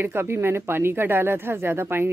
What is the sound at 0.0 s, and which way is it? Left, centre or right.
Speech, right.